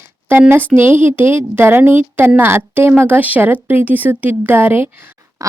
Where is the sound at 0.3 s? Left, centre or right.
Right.